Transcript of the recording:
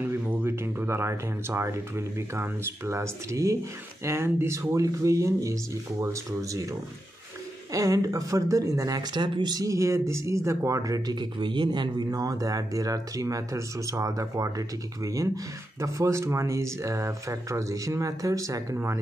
We move it into the right hand side, it will becomes plus 3, and this whole equation is equals to 0. And further in the next step, you see here this is the quadratic equation, and we know that there are three methods to solve the quadratic equation. The first one is factorization method, second one